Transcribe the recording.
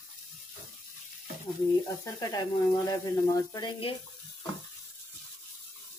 अभी असर का टाइम होने वाला है, फिर नमाज़ पढ़ेंगे।